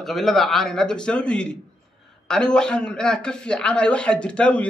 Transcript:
Qabiilada caanayn. Hadda Xuseen wuxuu yidhi, aniga waxaan micnaha ka fiicanahay waxaa jirtaa buu.